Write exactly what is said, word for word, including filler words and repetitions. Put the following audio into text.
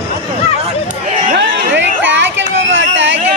Tackle మామ, tackle.